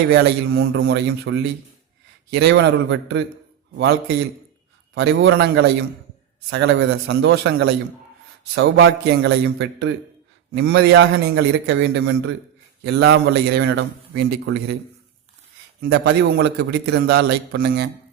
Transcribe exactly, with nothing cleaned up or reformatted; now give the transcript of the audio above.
வேளையில் மூன்று முறையும் சொல்லி இறைவனருள் பெற்று வாழ்க்கையில் பரிபூரணங்களையும் சகலவித சந்தோஷங்களையும் சௌபாக்கியங்களையும் பெற்று நிம்மதியாக நீங்கள் இருக்க வேண்டும் என்று எல்லாம் வல்ல இறைவனிடம் வேண்டிக் கொள்கிறேன். இந்த பதிவு உங்களுக்கு பிடித்திருந்தால் லைக் பண்ணுங்கள்.